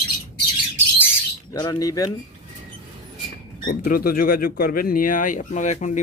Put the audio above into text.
যারা নেবেন খুব দ্রুত যোগাযোগ করবেন, নিয়ে আপনারা এখন।